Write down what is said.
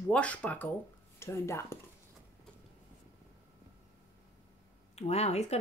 Swashbuckle turned up. Wow, he's got